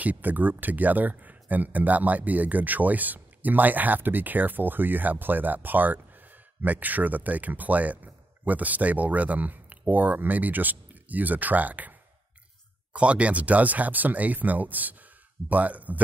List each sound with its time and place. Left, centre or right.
0.0 s speech: right